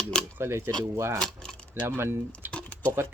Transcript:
อยู่ก็เลยจะดูว่าแล้วมันปก